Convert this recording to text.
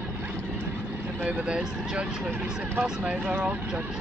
Him over there's the judge. Look, he said, pass him over, I'll judge.